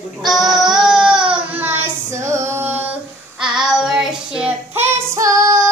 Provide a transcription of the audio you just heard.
Oh, my soul, I worship His.